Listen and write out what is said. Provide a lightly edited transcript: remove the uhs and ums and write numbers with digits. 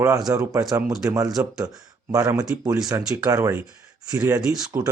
16,000 रुपयाचा मुद्देमाल जप्त. बारामती पोलिसांची कारवाई. फिर्यादी स्कूटर.